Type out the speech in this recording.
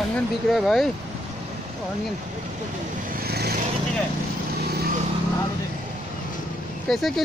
Onion बिक रहा है भाई, ऑनियन कैसे किलो?